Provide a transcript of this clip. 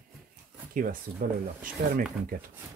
Kivesszük belőle a kis termékünket.